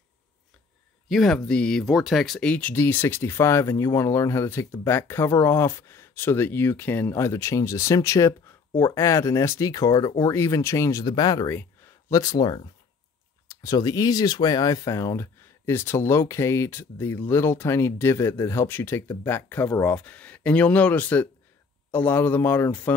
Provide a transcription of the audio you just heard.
You have the Vortex HD65 and you want to learn how to take the back cover off so that you can either change the SIM chip or add an SD card or even change the battery. Let's learn. So the easiest way I found is to locate the little tiny divot that helps you take the back cover off. And you'll notice that a lot of the modern